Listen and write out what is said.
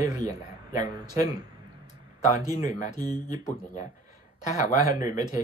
เรียนนะอย่างเช่น ตอนที่หนุ่ยมาที่ญี่ปุ่นอย่างเงี้ย ถ้าหากว่าหนุ่ยไม่ take